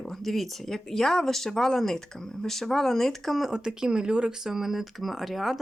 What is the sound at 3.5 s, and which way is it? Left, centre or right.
Speech, centre.